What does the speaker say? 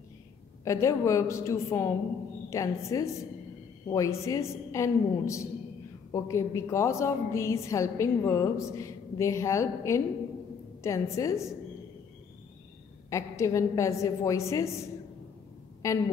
Other verbs to form tenses, voices and moods. Okay, because of these helping verbs, they help in tenses, active and passive voices and